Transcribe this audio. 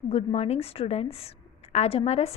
Good morning students. आज हमारा।